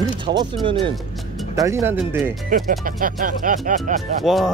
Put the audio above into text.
우리 잡았으면은 난리 났는데. 와.